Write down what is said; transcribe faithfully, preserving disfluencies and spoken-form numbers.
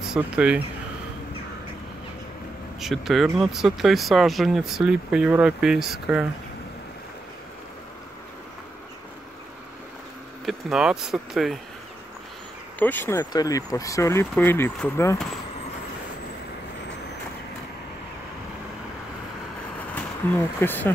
Четырнадцатый саженец, липа европейская. Пятнадцатый. Точно это липа? Все липа и липа, да? Ну-ка.